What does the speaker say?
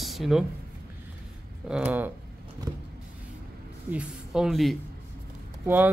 You know, with only one.